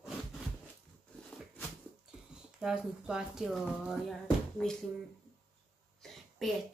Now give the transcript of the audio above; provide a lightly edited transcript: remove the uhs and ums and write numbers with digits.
Ja sam ih platio, ja mislim, 5.